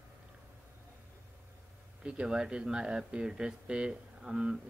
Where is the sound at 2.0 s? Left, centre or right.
Centre.